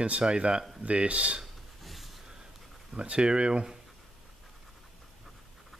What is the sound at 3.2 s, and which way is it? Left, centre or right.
Speech, right.